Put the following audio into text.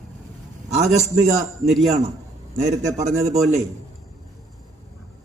ആകസ്മിക നിര്യാണം. നേരത്തെ പറഞ്ഞതുപോലെ.